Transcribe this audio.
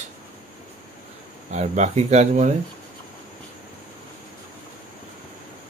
আর বাকি কাজ মানে?